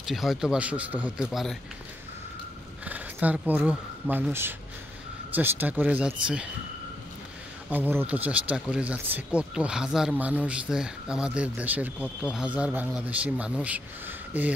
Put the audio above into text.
হয়তো বা সুস্থ হতে পারে। তারপরও মানুষ চেষ্টা করে যাচ্ছে, অবরত চেষ্টা করে যাচ্ছে। কত হাজার মানুষ যে আমাদের দেশের কত হাজার বাংলাদেশি মানুষ এই।